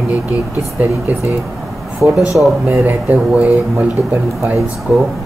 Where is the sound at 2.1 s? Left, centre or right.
Centre.